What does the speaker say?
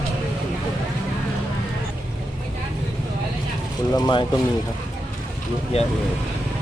ผลไม้ก็มีครับ เยอะแยะเลย